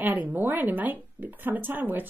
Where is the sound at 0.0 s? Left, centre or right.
Right.